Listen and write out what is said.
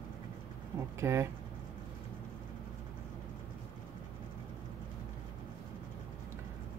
Ok.